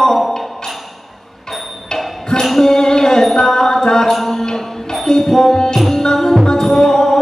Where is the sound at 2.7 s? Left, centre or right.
Centre.